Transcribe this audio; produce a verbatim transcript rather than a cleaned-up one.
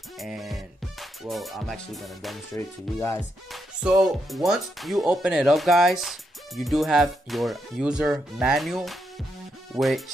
And well, I'm actually gonna demonstrate it to you guys. So once you open it up, guys, you do have your user manual, which